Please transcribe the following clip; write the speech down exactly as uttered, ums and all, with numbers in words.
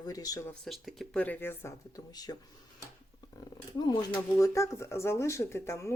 Вирішила все ж таки перев'язати, тому що, ну, можна було і так залишити там. Ну,